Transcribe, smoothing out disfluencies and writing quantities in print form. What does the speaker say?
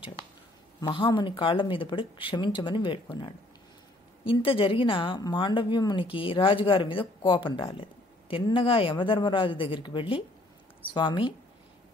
మహాముని కాళ్ల మీద పడి క్షమించమని వేడుకున్నాడు. ఇంత జరిగిన మాండవ్యమునికి రాజుగారి మీద కోపం రాలేదు. తిన్నగా యమధర్మరాజు దగ్గరికి వెళ్ళి, స్వామి,